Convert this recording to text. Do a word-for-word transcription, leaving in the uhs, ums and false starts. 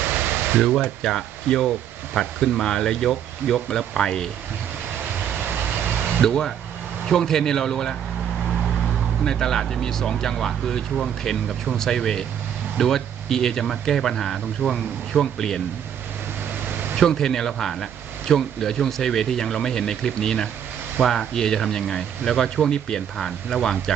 หรือว่าจะโยกปัดขึ้นมาแล้วยกยกแล้วไป ดูว่าช่วงเทรนนี่เรารู้แล้ว ในตลาดจะมี สอง จังหวะคือช่วง trend กับช่วง sideway ดูว่า EA จะมาแก้ปัญหาตรงช่วงช่วงเปลี่ยน ช่วงเทรนเนี่ยเราผ่านแล้ว ช่วงเหลือช่วง sideway ที่ยังเราไม่เห็นในคลิปนี้นะ ว่า EA จะทำยังไง แล้วก็ช่วงที่เปลี่ยนผ่านระหว่างจาก